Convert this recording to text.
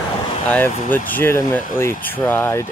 I have legitimately tried